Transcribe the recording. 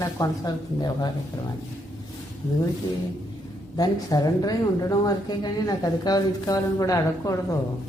కొనసాగుతుంది వ్యవహార క్రమాన్ని. అందుగురించి దానికి సరెండర్ అయి ఉండడం వరకే కానీ నాకు అది కావాలి ఇది కావాలని కూడా అడగకూడదు.